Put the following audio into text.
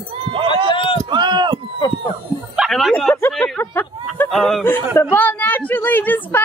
Watch out! And like I was saying, The ball naturally just